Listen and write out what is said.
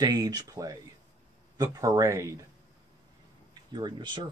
Stage play. The parade. You're in your circle.